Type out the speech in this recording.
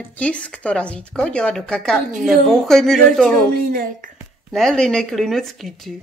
Tisk to razítko, dělat do kaká. Nebouchej mi do toho. Línek. Ne, linek, linecký ty.